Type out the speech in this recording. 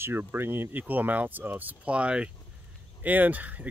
You're bringing equal amounts of supply and